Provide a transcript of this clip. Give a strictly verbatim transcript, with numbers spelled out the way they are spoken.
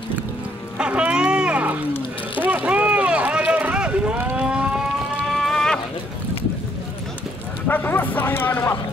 وهو على الراديو. اتوسع يا أنوار.